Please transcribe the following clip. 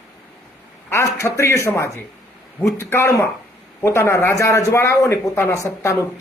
આ ક્ષત્રિય સમાજે ભૂતકાળમાં પોતાના રાજા રજવાડાઓ અને પોતાના સત્તાનો